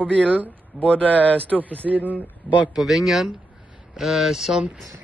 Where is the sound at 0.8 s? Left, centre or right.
Left.